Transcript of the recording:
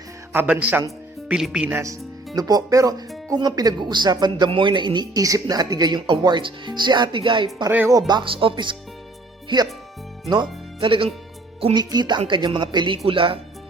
Bansang Pilipinas. No po? Pero kung ang pinag-uusapan, the more na iniisip na Ate Guy yung awards, si Ate Guy, pareho, box office hit, no? Talagang kumikita ang kanyang mga pelikula.